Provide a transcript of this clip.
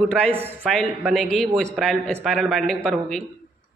Computerise file बनेगी वो spiral binding पर होगी।